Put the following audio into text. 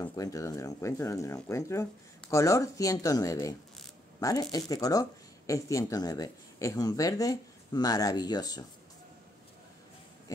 Encuentro, ¿dónde lo encuentro? ¿Dónde lo encuentro? Color 109, ¿vale? Este color es 109. Es un verde maravilloso.